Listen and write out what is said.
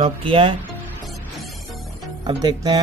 Lock किया है। अब देखते हैं।